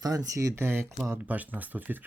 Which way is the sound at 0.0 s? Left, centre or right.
Right.